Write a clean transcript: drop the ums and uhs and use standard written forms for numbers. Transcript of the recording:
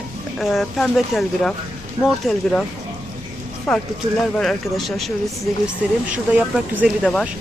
Pembe telgraf, mor telgraf. Farklı türler var arkadaşlar. Şöyle size göstereyim. Şurada yaprak güzeli de var.